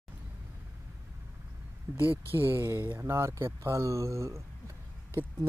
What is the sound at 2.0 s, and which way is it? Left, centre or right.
Speech, right.